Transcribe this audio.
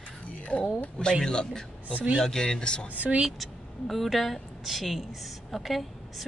Yeah. Oh, wish me luck. Hopefully I'll get in this one. Sweet Gouda cheese. Okay?